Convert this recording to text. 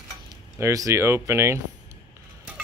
There's the opening.